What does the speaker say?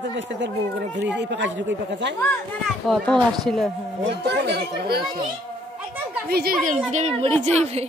তোর বউ করে ঘুরি এই পাকা ঢুকে এই পাকা যায়। ও তখন আসছিল। তখন। আমি মরে যাই।